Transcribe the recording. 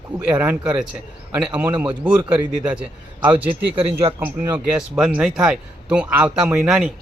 ખૂબ હેરાન કરે છે અને અમોને મજબૂર કરી દીધા છે. હવે જેથી કરીને જો આ કંપનીનો ગેસ બંધ નહીં થાય તો હું આવતા મહિનાની